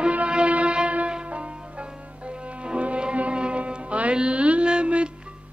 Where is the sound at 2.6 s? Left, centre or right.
Right.